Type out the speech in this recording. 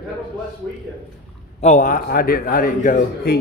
Have a blessed weekend. Oh, I didn't go.